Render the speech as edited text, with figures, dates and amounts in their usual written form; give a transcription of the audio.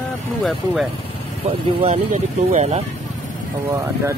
Peluang, peluang. Puok jua ni jadi peluang lah. Awak ado.